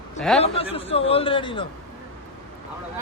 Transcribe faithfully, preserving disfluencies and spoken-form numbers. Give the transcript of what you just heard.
હે? ઓલરેડી નો.